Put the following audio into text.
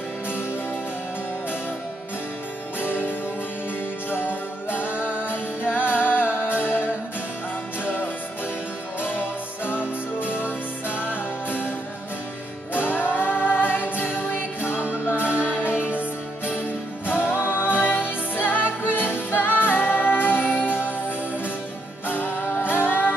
Where do we draw the line? I'm just waiting for some sort of sign. Why do we compromise? Pointless sacrifice.